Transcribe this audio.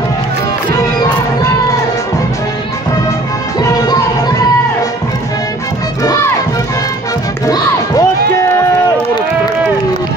オッケー。